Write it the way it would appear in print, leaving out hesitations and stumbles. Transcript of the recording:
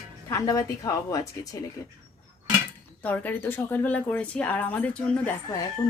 ঠান্ডা বাতি খাওয়াবো আজকে ছেলেকে। তরকারি তো সকালবেলা করেছি, আর আমাদের জন্য দেখো এখন।